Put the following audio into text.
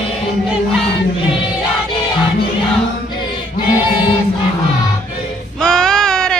Panitia sediakan. Karena acara akan segera.